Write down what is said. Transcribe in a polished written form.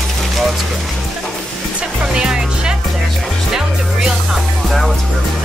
While it's cooking. Tip from the Iron Chef there. Now it's a real tomahawk. Now it's a real.